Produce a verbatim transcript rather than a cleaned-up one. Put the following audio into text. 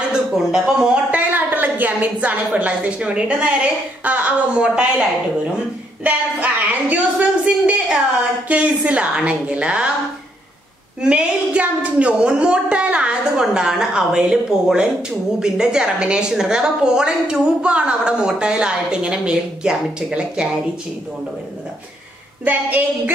ആയതുകൊണ്ട് അപ്പൊ മോട്ടൈൽ ആയിട്ടുള്ള ഗ്യാമിറ്റ്സ് ആണ് ഫെർട്ടിലൈസേഷന് വേണ്ടിയിട്ട് നേരെ അവ മോട്ടൈലായിട്ട് വരും. Then ആൻജിയോസ്പേംസിന്റെ കേസിലാണെങ്കിൽ mail gamete non motile ആയതുകൊണ്ടാണ് അവയിൽ പോളൻ ട്യൂബിന്റെ ജെർമിനേഷൻ നടക്കുന്നത്. അപ്പൊ പോളൻ ട്യൂബാണ് അവിടെ മോട്ടൈലായിട്ട് ഇങ്ങനെ മെയിൽ ഗ്യാമിറ്റുകളെ ക്യാരി ചെയ്തുകൊണ്ട് വരുന്നത്. Then egg.